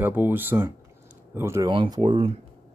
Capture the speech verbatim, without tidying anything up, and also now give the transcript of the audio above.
Pebbles. Uh, that's what they're going for.